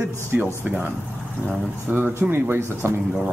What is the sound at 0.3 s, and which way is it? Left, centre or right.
Speech, right.